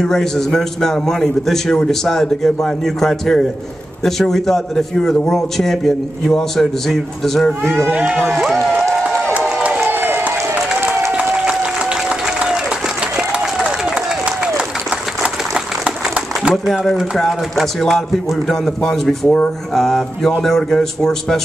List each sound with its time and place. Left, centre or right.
0.0 s a man's voice: centre
7.9 s speech: centre
9.8 s applause: right
11.1 s a sound: centre
16.6 s a man's voice: centre